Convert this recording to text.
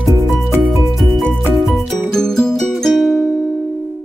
(no speech)